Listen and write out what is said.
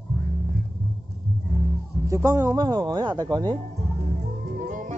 Cukong nang omah lho, tak tekoni.